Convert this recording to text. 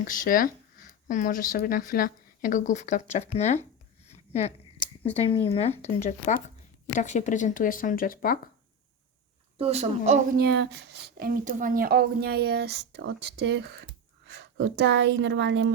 Większy. O, może sobie na chwilę jego główkę odczepmy. Nie, zdejmijmy ten jetpack. I tak się prezentuje sam jetpack. Tu są ognie, emitowanie ognia jest od tych. Tutaj normalnie.